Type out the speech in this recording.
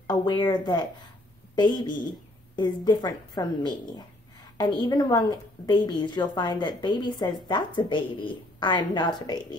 Aware that baby is different from me. And even among babies, you'll find that baby says, that's a baby, I'm not a baby.